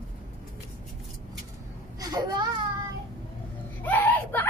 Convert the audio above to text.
Bye bye. Hey, bye.